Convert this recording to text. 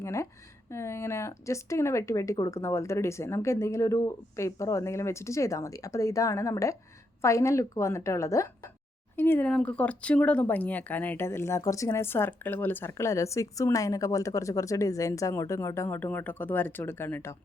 ഇങ്ങനെ ഇങ്ങനെ ജസ്റ്റ് ഇങ്ങനെ വെട്ടി വെട്ടി കൊടുക്കുന്ന പോലത്തെ ഒരു ഡിസൈൻ. നമുക്ക് എന്തെങ്കിലും ഒരു പേപ്പറോ എന്തെങ്കിലും വെച്ചിട്ട് ചെയ്താൽ മതി. അപ്പോൾ ഇതാണ് നമ്മുടെ ഫൈനൽ ലുക്ക് വന്നിട്ടുള്ളത്. ഇനി ഇതിനെ നമുക്ക് കുറച്ചും കൂടെ ഒന്ന് ഭംഗിയാക്കാനായിട്ട് അതിൽ കുറച്ചിങ്ങനെ സർക്കിൾ പോലെ, സർക്കിളല്ല, 6ഉം 9ഒക്കെ പോലത്തെ കുറച്ച് കുറച്ച് ഡിസൈൻസ് അങ്ങോട്ടും ഇങ്ങോട്ടും അങ്ങോട്ടും ഇങ്ങോട്ടൊക്കെ ഒന്ന് വരച്ചു കൊടുക്കുകയാണ് കേട്ടോ.